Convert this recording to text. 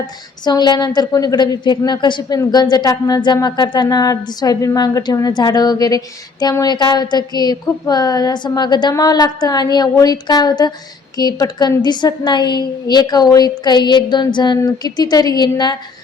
सोंगल्यानंतर कोणीकडे बी फेकणं, कसे पण गंज टाकणं, जमा करताना अर्धी सोयाबीन मागं ठेवणं, झाडं वगैरे. त्यामुळे काय होतं की खूप असं मागं दमावं लागतं. आणि या ओळीत काय होतं की पटकन दिसत नाही. एका ओळीत काही एक दोन जण कितीतरी हिंडणार.